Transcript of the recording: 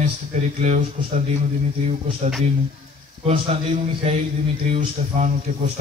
Ανέστη Περικλέους, Κωνσταντίνου, Δημητρίου, Κωνσταντίνου, Κωνσταντίνου, Μιχαήλ, Δημητρίου, Στεφάνου και Κωνσταντίνου.